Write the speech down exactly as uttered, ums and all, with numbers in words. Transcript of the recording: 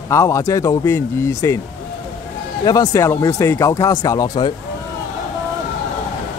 阿華姐渡邊二線，一分四十六秒四九，卡斯卡落水。